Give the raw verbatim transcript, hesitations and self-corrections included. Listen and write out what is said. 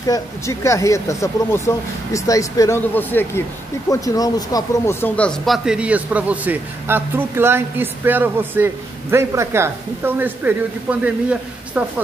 De carreta. Essa promoção está esperando você aqui. E continuamos com a promoção das baterias para você. A Truckline espera você. Vem para cá. Então, nesse período de pandemia, está fazendo